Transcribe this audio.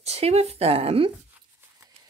Two of them.